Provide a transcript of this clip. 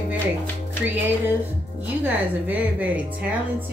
Very creative. You guys are very, very talented.